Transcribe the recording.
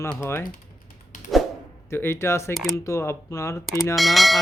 হয়। তো এইটা আছে কিন্তু আপনার 3 আনা।